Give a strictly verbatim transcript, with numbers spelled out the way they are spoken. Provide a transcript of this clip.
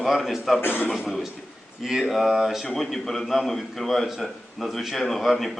Гарні стартові можливості. І е, сьогодні перед нами відкриваються надзвичайно гарні.